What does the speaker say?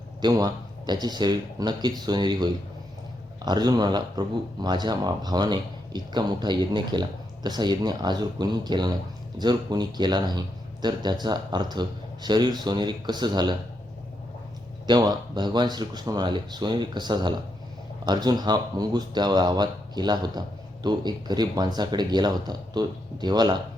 तेव्हा त्याचे शरीर नक्कीच सोनेरी होईल. अर्जुन म्हणाला, प्रभू, माझ्या भावाने इतका मोठा यज्ञ केला, तसा यज्ञ आजवर कोणीही केला नाही. जर कोणी केला नाही तर त्याचा अर्थ शरीर सोनेरी कसं झालं? तेव्हा भगवान श्रीकृष्ण म्हणाले, सोनेरी कसा झाला? अर्जुन, हा मुंगूस त्या गावात गेला होता. तो एक गरीब माणसाकडे गेला होता. तो देवाला.